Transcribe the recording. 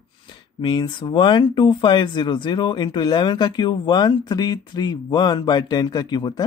Means 12500 into 11 का cube 1331 bye 10 का cube होता है।